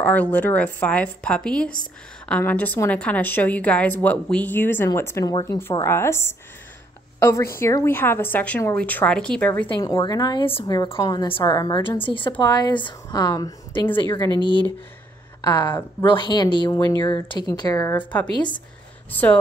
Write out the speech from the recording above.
Our litter of 5 puppies. I just want to kind of show you guys what we use and what's been working for us. Over here, we have a section where we try to keep everything organized. We were calling this our emergency supplies, things that you're going to need real handy when you're taking care of puppies. So